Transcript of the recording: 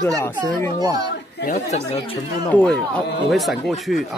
个啦，生日愿望。你要整个全部弄。对啊，我会闪过去。